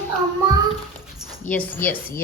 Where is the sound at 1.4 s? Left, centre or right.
Centre.